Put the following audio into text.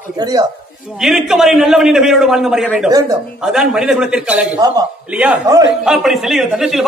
இருக்கும் வரை நல்லவன் என்ற பெயரோடு வாழ்ந்து மறைய வேண்டும். அதான் மனித குலத்திற்கு அழகு இல்லையா? அப்படி செல்லுகிற தருணத்தில்.